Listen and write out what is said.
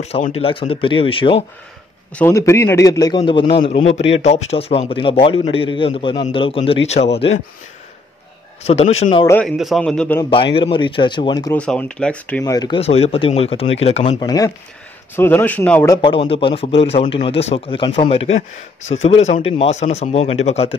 70 lakhs வந்து பெரிய விஷயம். ஸோ வந்து பெரிய நடிகர்களுக்கு வந்து பார்த்தீங்கன்னா ரொம்ப பெரிய டாப் ஸ்டார்ஸ் சொல்லுவாங்க பார்த்தீங்கன்னா, பாலிவுட் நடிகருக்கு வந்து பார்த்தீங்கன்னா அந்தளவுக்கு வந்து ரீச் ஆகாது. ஸோ தனுஷ் அண்ணாவோட இந்த சாங் வந்து பார்த்தீங்கன்னா பயங்கரமாக ரீச் ஆச்சு. 1 crore 70 lakhs stream ஆயிருக்கு. ஸோ இதை பற்றி உங்களுக்கு வந்து கீழே கமெண்ட் பண்ணுங்கள். ஸோ தனுஷ் அண்ணாவோட படம் வந்து பார்த்தீங்கன்னா February 17 வந்து ஸோ அது கன்ஃபார்ம் ஆயிருக்கு. ஸோ February 17 மாசான சம்பவம் கண்டிப்பாக காத்து.